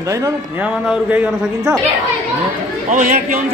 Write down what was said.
हुँदैन? यहाँभन्दा अरू केही गर्न सकिन्छ? अब यहाँ के हुन्छ?